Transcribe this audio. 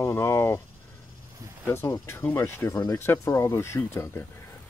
All in all, doesn't look too much different, except for all those shoots out there.